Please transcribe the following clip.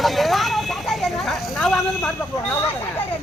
ನಾವು ಹಂಗಂದ್ರೆ ಮಾಡ್ಬೇಕು ನಾವು.